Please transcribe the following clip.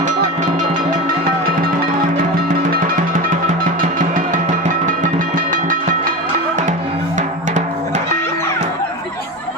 (no speech)